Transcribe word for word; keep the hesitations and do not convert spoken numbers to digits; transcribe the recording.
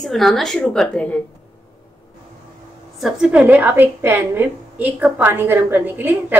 इसे बनाना शुरू करते हैं। सबसे पहले आप एक पैन में एक कप पानी गर्म करने के लिए रख।